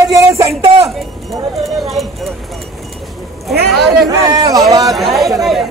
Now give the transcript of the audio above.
जी centre. अरे बाबा।